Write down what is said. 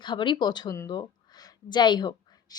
খাবারই পছন্দ। যাই হোক।